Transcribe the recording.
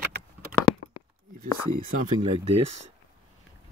If you see something like this.